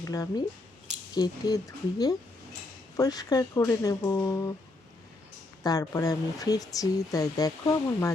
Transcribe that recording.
আমি কেটে ধুয়ে পরিষ্কার করে নেব। তারপরে আমি ফিরছি। তাই দেখো আমার মা।